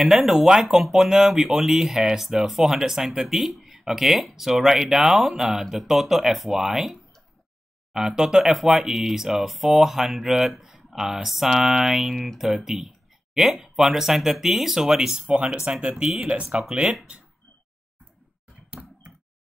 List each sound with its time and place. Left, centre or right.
0.0 s speech: centre
15.8 s speech: right
16.6 s speech: centre
18.7 s a sound: right